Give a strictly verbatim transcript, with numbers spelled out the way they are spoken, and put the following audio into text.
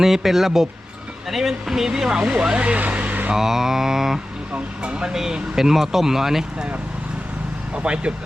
นี่เป็นระบบ อันนี้มันมีที่เผาหัวแล้วพี่ อ๋อ ของของมันมี เป็นหม้อต้มเนาะอันนี้ ใช่ครับ เอาไฟจุด